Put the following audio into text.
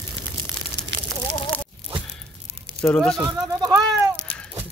Sarun.